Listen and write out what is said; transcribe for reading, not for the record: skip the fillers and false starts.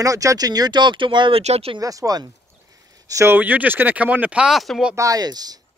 We're not judging your dog, don't worry, we're judging this one. So you're just going to come on the path and walk by us.